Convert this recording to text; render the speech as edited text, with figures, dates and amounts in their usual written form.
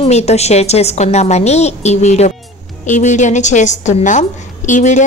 మీతో షేర్ చేసుకుందామని ఈ వీడియోని చేస్తున్నాం. ఈ వీడియో.